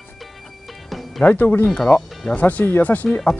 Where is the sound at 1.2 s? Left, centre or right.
Left.